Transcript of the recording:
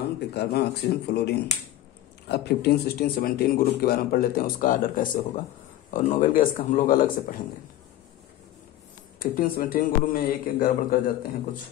फिर carbon, oxygen, fluorine. अब 15, 16, 17 group के बारे में पढ़ लेते हैं, उसका ऑर्डर कैसे होगा, और नोबेल गैस का हम लोग अलग से पढ़ेंगे। 15, 17 ग्रुप में एक एक गड़बड़ कर जाते हैं कुछ।